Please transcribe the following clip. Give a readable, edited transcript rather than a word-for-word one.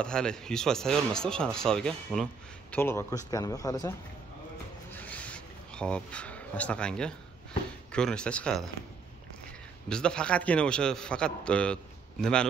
Hali 100% tayyor emasda, o'shani hisobiga buni to'liqroq ko'rsatganim yo'q halicha. Xo'p, mana shunaqangi ko'rinishda chiqadi. Bizda faqatgina o'sha faqat nimani.